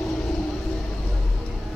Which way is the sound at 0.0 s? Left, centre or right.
Centre.